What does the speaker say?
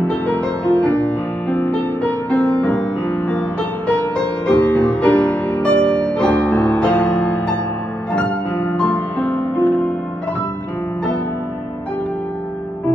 (no speech)